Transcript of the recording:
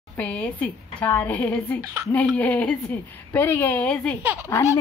పేసి చారేసి నెయ్యేసి పెరిగేసి అన్ని.